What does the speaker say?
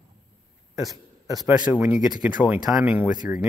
Especially when you get to controlling timing with your ignition.